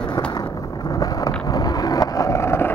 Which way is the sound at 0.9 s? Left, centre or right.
Left.